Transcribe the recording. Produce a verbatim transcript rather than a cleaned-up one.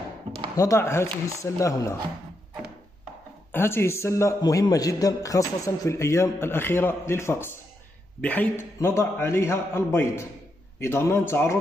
نضع هذه السلة هنا. هذه السلة مهمة جدا خاصة في الأيام الأخيرة للفقس، بحيث نضع عليها البيض لضمان تعرض.